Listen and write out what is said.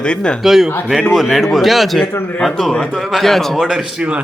ને. કયું? Red Bull, Red Bull. ક્યાં છે? હતો. ક્યાં છે? ઓર્ડર હિસ્ટ્રીમાં.